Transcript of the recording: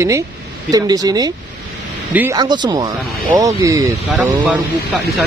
Ini tim di sini diangkut semua. Oh gitu. Sekarang baru buka di sana.